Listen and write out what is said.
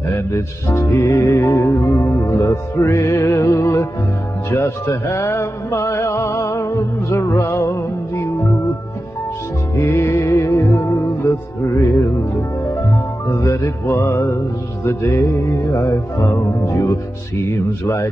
And it's still a thrill just to have my arms around you. Still the thrill that it was the day I found you. Seems like.